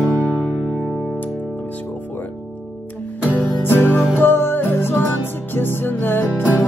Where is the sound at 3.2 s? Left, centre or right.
Left.